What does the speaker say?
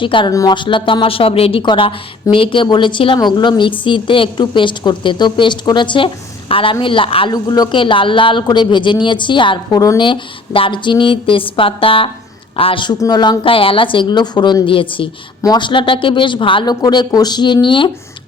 কারণ মশলা তো আমার সব রেডি করা। মেয়েকে বলেছিলাম ওগুলো মিক্সিতে একটু পেস্ট করতে, তো পেস্ট করেছে। আর আমি আলুগুলোকে লাল লাল করে ভেজে নিয়েছি। আর ফোড়নে দারচিনি, তেজপাতা আর শুকনো লঙ্কা, এলাচ এগুলো ফোড়ন দিয়েছি। মশলাটাকে বেশ ভালো করে কষিয়ে নিয়ে।